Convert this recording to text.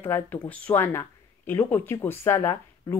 Tokoswana. Eloko okoki kosala.